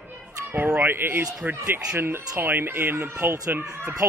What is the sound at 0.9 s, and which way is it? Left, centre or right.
Speech, right.